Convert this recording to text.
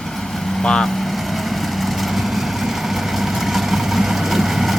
ปาก